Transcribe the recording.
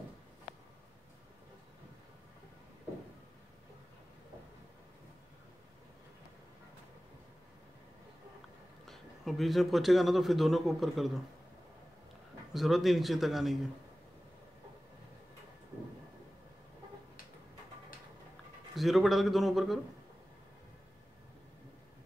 और बीच में पहुंचेगा ना तो फिर दोनों को ऊपर कर दो, ज़रूरत नहीं नीचे तक आने की। जीरो पर डाल के दोनों ऊपर करो।